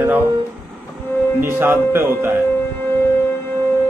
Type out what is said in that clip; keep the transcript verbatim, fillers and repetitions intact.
ठहराव निषाद पे होता है।